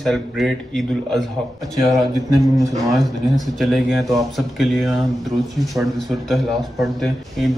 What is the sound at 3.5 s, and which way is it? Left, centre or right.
Speech, centre.